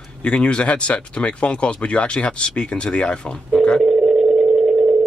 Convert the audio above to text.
You can use a headset to make phone calls, but you actually have to speak into the iPhone, okay?